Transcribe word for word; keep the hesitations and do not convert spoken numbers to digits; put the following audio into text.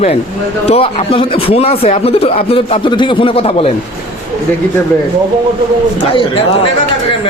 তো আপনার সাথে ফোন আছে, আপনাদের তো- আপনাদের আপনাদের ঠিক ফোনে কথা বলেন। এটা কি ট্যাবলেট?